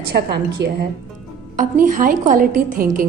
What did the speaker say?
अच्छा काम किया है। अपनी high quality thinking.